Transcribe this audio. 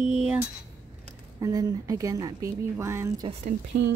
And then again, that baby one just in pink.